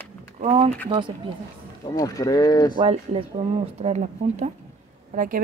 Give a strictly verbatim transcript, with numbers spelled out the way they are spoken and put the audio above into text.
Con doce piezas. ¿Cómo crees? Igual les puedo mostrar la punta para que